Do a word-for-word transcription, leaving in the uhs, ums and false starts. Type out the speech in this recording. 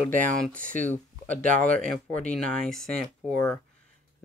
Down to a dollar and forty-nine cents for.